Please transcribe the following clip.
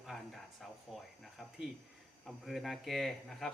พานด่านสาวคอยนะครับ ที่อำเภอนาแกนะครับ